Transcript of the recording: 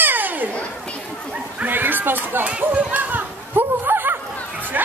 Now you're supposed to go. Hoo-ha.